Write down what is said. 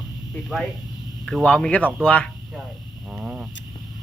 ปิดไว้ คือวาล์วมีแค่สองตัว ใช่ อ๋อ